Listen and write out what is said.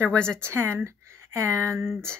There was a 10, and